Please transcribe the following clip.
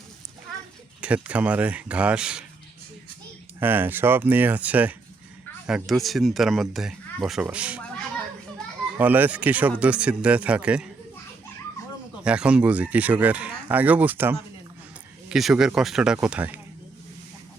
ক্ষেত খামারে ঘাস, হ্যাঁ, সব নিয়ে হচ্ছে এক দুশ্চিন্তার মধ্যে বসবাস। অলওয়েজ কৃষক দুশ্চিন্তায় থাকে। এখন বুঝি কৃষকের, আগেও বুঝতাম কৃষকের কষ্টটা কোথায়।